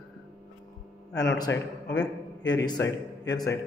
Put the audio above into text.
Anode side. Okay, here is side, here side.